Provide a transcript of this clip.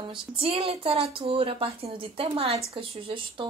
De literatura, partindo de temáticas, sugestões.